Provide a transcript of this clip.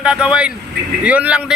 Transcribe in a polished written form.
Gagawin. Yun lang din.